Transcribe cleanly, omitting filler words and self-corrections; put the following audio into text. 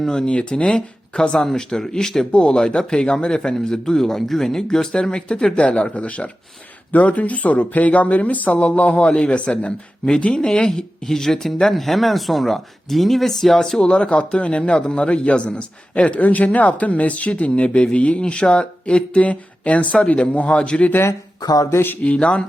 Memnuniyetini kazanmıştır. İşte bu olayda Peygamber Efendimiz'e duyulan güveni göstermektedir değerli arkadaşlar. Dördüncü soru. Peygamberimiz sallallahu aleyhi ve sellem Medine'ye hicretinden hemen sonra dini ve siyasi olarak attığı önemli adımları yazınız. Evet, önce ne yaptı? Mescid-i Nebevi'yi inşa etti. Ensar ile muhaciri de kardeş ilan